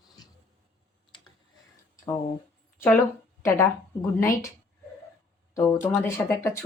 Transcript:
তো চলো, tata, good night. তো তোমাদের সাথে একটা